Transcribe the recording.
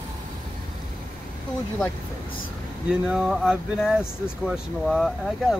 Who would you like to face? You know, I've been asked this question a lot, and I got a